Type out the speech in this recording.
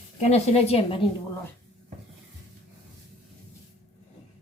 Gene sileceğim ben şimdi bunları.